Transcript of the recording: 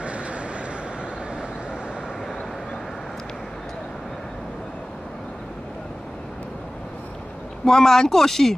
More man Koshi.